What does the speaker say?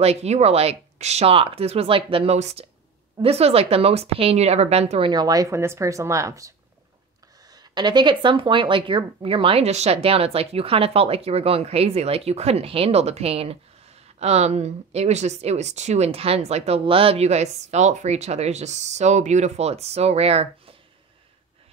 Like you were like shocked. This was like the most pain you'd ever been through in your life when this person left. And I think at some point, like your mind just shut down. It's like you kind of felt like you were going crazy. Like you couldn't handle the pain. It was too intense. Like the love you guys felt for each other is just so beautiful. It's so rare.